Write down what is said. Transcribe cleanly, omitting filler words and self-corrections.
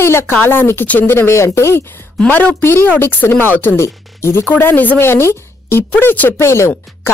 కాలానికి చెందినవే అంటే మరో పీరియాడిక్ సినిమా అవుతుంది. ఇది కూడా నిజమే అని ఇప్పుడే చెప్పేయలేం.